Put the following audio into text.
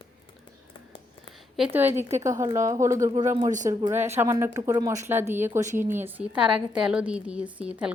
এই তো এদিক থেকে হলো হলুদের গুঁড়া, মরিচের গুঁড়া, সামান্য একটু করে মশলা দিয়ে কষিয়ে নিয়েছি। তার আগে তেলও দিয়ে দিয়েছি, তেল।